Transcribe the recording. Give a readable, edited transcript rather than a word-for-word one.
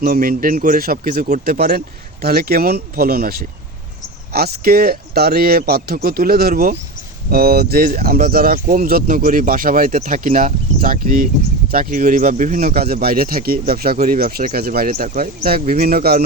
Maintain করে সব কিছু করতে পারেন, তাহলে কেমন ফলন আসে। আজকে তার পার্থক্য তুলে ধরবো যে আমরা যারা কম যত্ন করি, বাসা বাড়িতে থাকি না, চাকরি চাকরি করি বা বিভিন্ন কাজে বাইরে থাকি, ব্যবসা করি, ব্যবসার কাজে বাইরে থাকা হয়, যাই হোক বিভিন্ন কারণে।